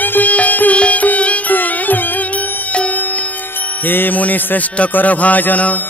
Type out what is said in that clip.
ହେ ମୁନି ଶ୍ରେଷ୍ଠ କର ଭାଜନ।